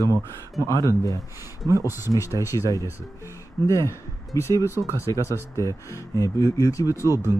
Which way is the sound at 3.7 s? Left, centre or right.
Left.